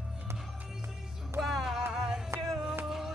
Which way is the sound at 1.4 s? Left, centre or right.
Centre.